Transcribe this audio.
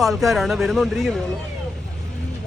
ആൾക്കാരാണ് വരുന്നോണ്ടിരിക്കുന്നേ ഉള്ളൂ.